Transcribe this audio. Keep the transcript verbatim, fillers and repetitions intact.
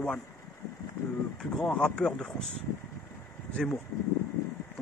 One, le plus grand rappeur de France, Zemmour.